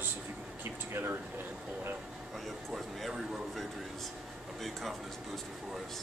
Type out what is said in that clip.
If you can keep it together and pull it out. Oh yeah, of course. I mean, every road victory is a big confidence booster for us.